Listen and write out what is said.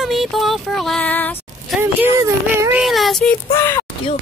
Meatball for last. Time to the very last meatball.